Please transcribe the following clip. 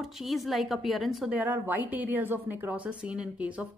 Cheese-like appearance. So there are white areas of necrosis seen in case of